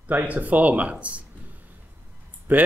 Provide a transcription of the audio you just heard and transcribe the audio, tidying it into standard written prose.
Data formats. Bear